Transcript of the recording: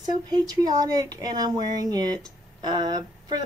So patriotic, and I'm wearing it for the